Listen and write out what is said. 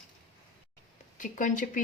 चिकनचे.